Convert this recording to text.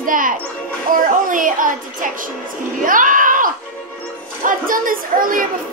That, or only detections can do. Ah! I've done this earlier before.